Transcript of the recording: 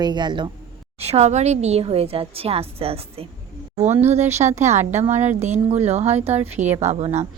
হয়ে গেল। সবারই বিয়ে হয়ে যাচ্ছে আস্তে আস্তে। বন্ধুদের সাথে আড্ডা মারার দিনগুলো হয়তো আর ফিরে পাবো না।